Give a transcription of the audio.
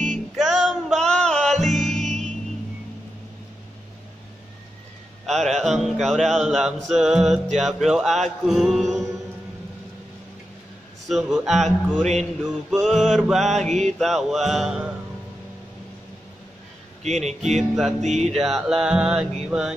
Kembali. Ada engkau dalam setiap doaku. Sungguh aku rindu berbagi tawa. Kini kita tidak lagi.